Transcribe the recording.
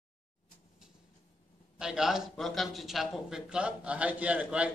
Hey guys, welcome to Chapel Fit Club. I hope you had a great